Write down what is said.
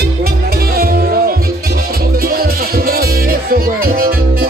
Con el naranjazo, cuidado. Donde puedan masturbar, eso, güey.